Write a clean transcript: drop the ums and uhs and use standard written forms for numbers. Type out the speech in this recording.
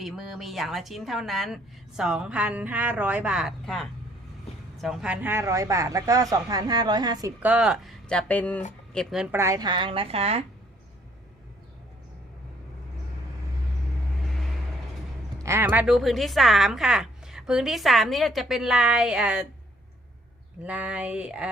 ฝีมือมีอย่างละชิ้นเท่านั้น 2,500 บาทค่ะ 2,500 บาท แล้วก็ 2,550 ก็จะเป็นเก็บเงินปลายทางนะคะ มาดูพื้นที่ 3 ค่ะ พื้นที่ 3 นี่จะเป็นลาย